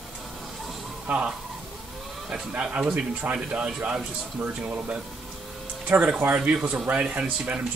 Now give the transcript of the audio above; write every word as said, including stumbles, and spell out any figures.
Haha. I, I wasn't even trying to dodge you. I was just merging a little bit. Target acquired. Vehicles are red, Hennessy Venom.